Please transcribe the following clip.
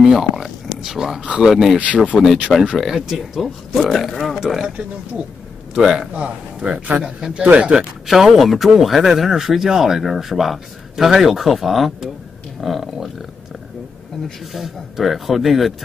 庙来，是吧？喝那个师傅那泉水。哎，这多多等着。对，还真能住。对啊，对，他对对，上回我们中午还在他那儿睡觉来着，是吧？他还有客房。嗯，我觉得对，还能吃斋饭。对，后那个。